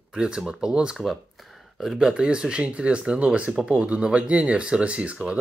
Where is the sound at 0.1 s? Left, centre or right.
Centre.